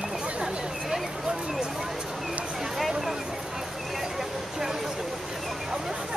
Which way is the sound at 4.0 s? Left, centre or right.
Centre.